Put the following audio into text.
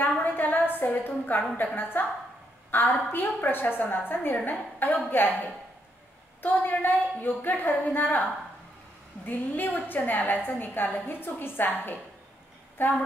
त्यामुळे त्याला सेवेतून काढून टाकण्याचा RPF प्रशासनाचा निर्णय अयोग्य आहे. तो निर्णय योग्य ठरविणारा दिल्ली उच्च न्यायालयाचा निकालही चुकीचा आहे. त्यामुळे.